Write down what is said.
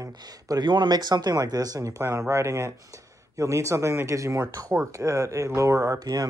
But if you want to make something like this and you plan on riding it, you'll need something that gives you more torque at a lower RPM.